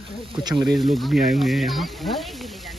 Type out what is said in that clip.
कुछ अंग्रेज लोग भी आए हुए हैं यहाँ।